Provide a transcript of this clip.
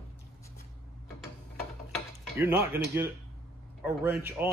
You're not going to get a wrench on.